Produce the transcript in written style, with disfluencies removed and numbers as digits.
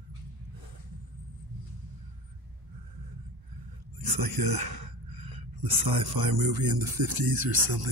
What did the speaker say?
Looks like a sci-fi movie in the 50s or something.